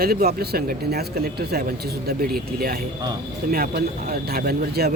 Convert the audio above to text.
ललित भाऊ, आपल्या संघटनेने आज कलेक्टर साहेबांची सुद्धा भेट घेतलेली आहे. तुम्ही आपण ढाब्यांवर जे